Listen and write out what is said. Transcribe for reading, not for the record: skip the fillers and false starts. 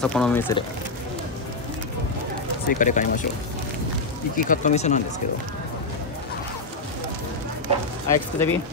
そこのお店で追加で買いましょう。行き買ったお店なんですけど。 Excuse me.